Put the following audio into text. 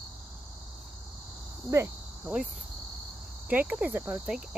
Meh, at least Jacob isn't posting.